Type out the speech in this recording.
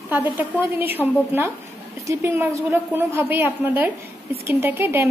তাদেরটা কোনোদিনই সম্ভব না। স্লিপিং মাস্কগুলো কোনোভাবেই আপনাদের স্কিনটাকে ড্যামেজ।